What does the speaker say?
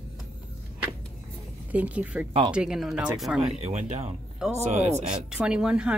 Thank you for digging them out for me. It went down. Oh, so it's at 2100.